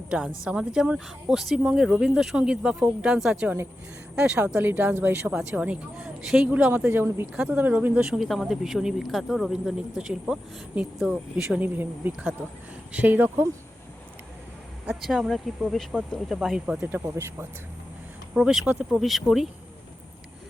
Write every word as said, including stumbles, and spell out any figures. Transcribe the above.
Dance. আমাদের যেমন পশ্চিমবঙ্গে রবীন্দ্রসঙ্গীত বা ফোক ডান্স আছে অনেক, হ্যাঁ, সাঁওতালি ডান্স বা এইসব আছে অনেক, সেইগুলো আমাদের যেমন বিখ্যাত, তবে রবীন্দ্রসঙ্গীত আমাদের ভীষণই বিখ্যাত, রবীন্দ্র নৃত্যশিল্প নৃত্য ভীষণই বিখ্যাত সেই রকম। আচ্ছা, আমরা কি প্রবেশপথ, ওইটা বাহির পথ, এটা প্রবেশপথ, প্রবেশপথে প্রবেশ করি।